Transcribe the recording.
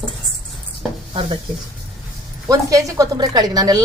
ಅರ್ಧ KG, 1 KG ಕೊತ್ತಂಬರಿ ಕಾಳಿಗೆ ನಾನೆಲ್ಲ.